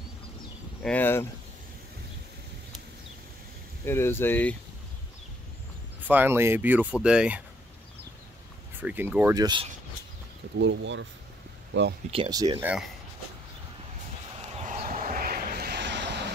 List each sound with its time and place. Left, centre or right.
0.8 s speech: centre
3.8 s speech: centre
6.0 s speech: centre
8.8 s speech: centre
10.6 s speech: right
12.1 s speech: centre
14.6 s a sound: right